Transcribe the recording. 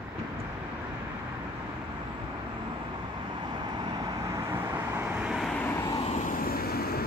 (no speech)